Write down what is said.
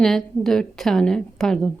Yine 4 tane, pardon.